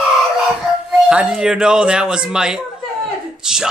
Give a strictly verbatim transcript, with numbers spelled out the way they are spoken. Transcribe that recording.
How did you know that was my... Shut.